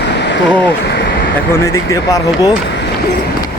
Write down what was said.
তো এখন এদিক দিয়ে পার হবো।